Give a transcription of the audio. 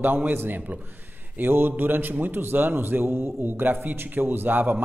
Dar um exemplo. Eu, durante muitos anos, o grafite que eu usava